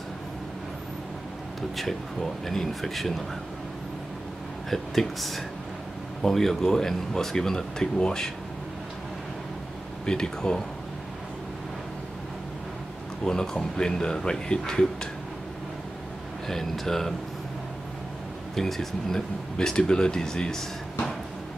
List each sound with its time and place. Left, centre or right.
1.8 s speech: centre
4.6 s speech: centre
10.0 s speech: centre
13.2 s speech: centre
16.4 s speech: centre
18.5 s speech: centre
19.5 s speech: centre